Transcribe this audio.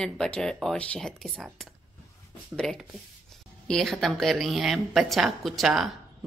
Butter और शहद के साथ ब्रेड पे। ये ख़त्म कर रही हैं बचा कुचा।